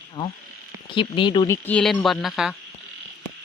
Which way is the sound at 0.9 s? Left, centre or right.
Left.